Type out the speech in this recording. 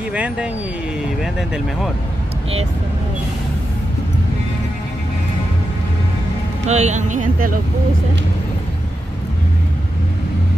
Venden y venden del mejor. Eso. Oigan, mi gente, lo puse.